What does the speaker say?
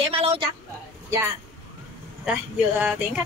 Em alo cho. Dạ. Đây, vừa tiễn khách.